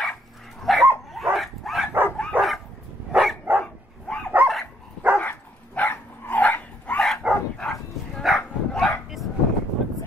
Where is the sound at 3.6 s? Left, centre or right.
Centre.